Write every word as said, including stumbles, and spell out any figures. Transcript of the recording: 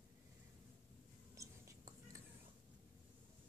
Such a good girl.